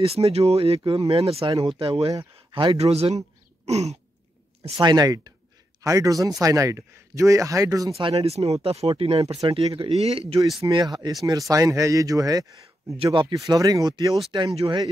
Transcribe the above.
इसमें जो एक मेन रसायन होता है वो है hydrogen cyanide. Hydrogen cyanide, जो ये हाइड्रोजन साइनाइड इसमें होता है 49%। ये जो इसमें रसायन है, ये जो है जब आपकी फ्लावरिंग होती है उस टाइम जो है।